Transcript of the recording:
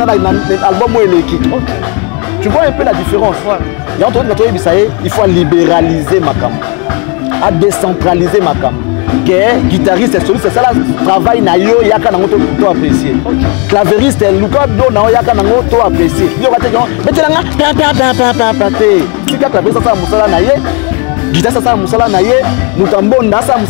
Na album oyo eleki. Tu vois un peu la différence? Yango tokolinga toyebisa ye, il faut libéraliser makambo, adécentraliser makambo, ke guitariste, soliste, asala travail na yo, yaka Nango to apprécier. Clavériste, luka do na yo, yaka Nango to apprécier. Yoka te betelanga pa te. Tika clavériste asala mosala na ye, guitariste asala mosala na ye, moto ya mbonda asala.